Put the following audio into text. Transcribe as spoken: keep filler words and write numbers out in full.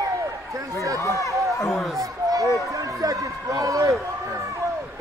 Ten seconds. Four is Hey, ten seconds, Bradley.